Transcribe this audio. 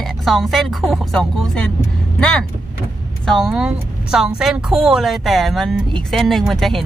สองเส้นคู่สองคู่เส้น นั่น สองเส้นคู่เลยแต่มันอีกเส้นหนึ่งมันจะเห็น